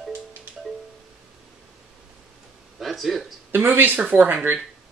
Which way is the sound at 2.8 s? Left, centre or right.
Centre.